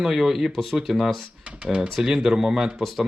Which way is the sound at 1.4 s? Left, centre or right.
Right.